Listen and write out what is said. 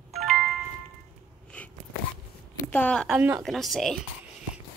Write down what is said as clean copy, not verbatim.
But I'm not gonna say.